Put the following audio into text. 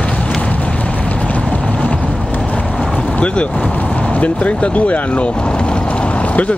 Questo del 32 anno, questo è